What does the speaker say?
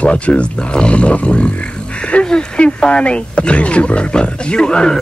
Clutches now, lovely. This is too funny. Thank you very much. You are.